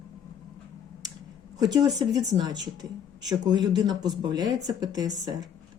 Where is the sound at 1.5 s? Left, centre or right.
Centre.